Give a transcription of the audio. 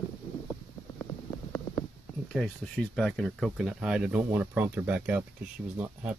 Okay, so she's back in her coconut hide. I don't want to prompt her back out because she was not happy.